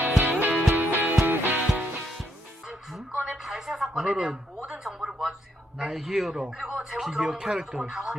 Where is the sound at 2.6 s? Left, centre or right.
Centre.